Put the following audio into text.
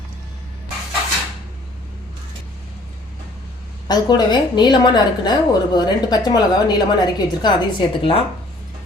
அது கூடவே நீளமாக நறுக்குன ஒரு 2 பச்சை மிளகாவை நீளமாக நறுக்கி வச்சுருக்கேன், அதையும் சேர்த்துக்கலாம்.